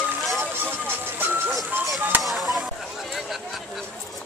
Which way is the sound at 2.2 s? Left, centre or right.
Centre.